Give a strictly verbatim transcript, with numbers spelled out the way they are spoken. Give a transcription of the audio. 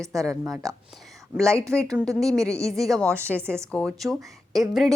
చేస్తారనమాట. Light weight ఉంటుంది, మీరు ఈజీగా వాష్ చేసేసుకోవచ్చు. ఎవ్రీడే.